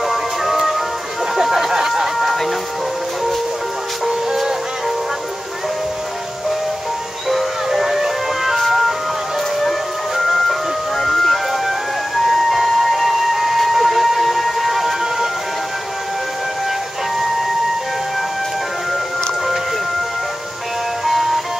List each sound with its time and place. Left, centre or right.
0.1 s music: centre
1.3 s a sound: centre
2.1 s music: centre
7.2 s music: centre
8.5 s ice cream truck: centre
10.1 s music: centre
12.3 s train: centre
21.0 s music: centre